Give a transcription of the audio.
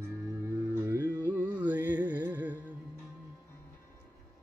Then.